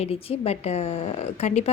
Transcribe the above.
ஆயிடுச்சு. பட் கண்டிப்பாக.